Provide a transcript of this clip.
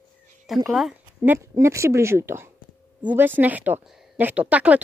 Takhle? Ne, nepřibližuj to. Vůbec nech to. Nech to. Takhle.